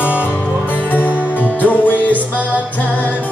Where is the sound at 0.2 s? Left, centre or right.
Left.